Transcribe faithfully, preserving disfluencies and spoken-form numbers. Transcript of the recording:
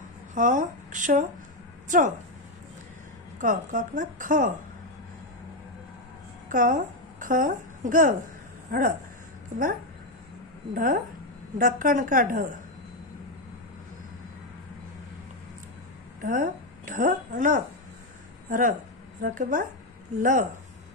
ह, क्ष, त्र, क, क के बाद ख, क, ख, ग, ड़ के बाद ढ, ढक्कन का ढ, ढ, ढ, ण, र, र के बाद ल।